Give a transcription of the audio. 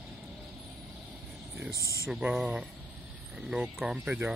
ये सुबह लोग काम पे जा।